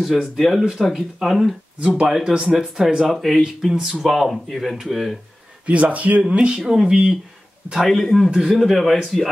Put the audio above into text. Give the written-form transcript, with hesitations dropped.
Der Lüfter geht an, sobald das Netzteil sagt, ey, ich bin zu warm, eventuell. Wie gesagt, hier nicht irgendwie Teile innen drin, wer weiß wie.